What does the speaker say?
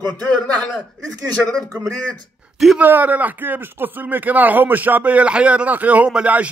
Compteur نحن ريت كي نجربكم ريت. تظاهر الحكاية باش تقص الماكينة على الحومه الشعبية، الحياة الراقية هما اللي عايشين.